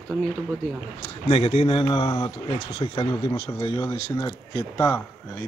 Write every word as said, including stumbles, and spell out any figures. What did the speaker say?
Εκτονία των Ποντίων. Ναι, γιατί είναι ένα, έτσι όπως το έχει κάνει ο Δήμος Ευδελιώδης, είναι αρκετά.